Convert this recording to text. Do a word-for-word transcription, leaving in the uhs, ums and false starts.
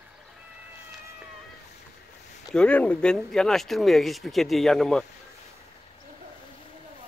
Görüyor musun? Ben yanaştırmıyor hiçbir kediyi yanıma.